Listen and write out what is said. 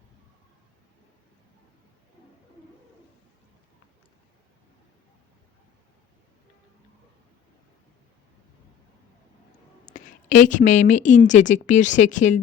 Ekmeğimi incecik bir şekilde.